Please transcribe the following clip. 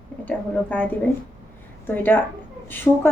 এটা হলো গায়ে দিবে। তো এটা।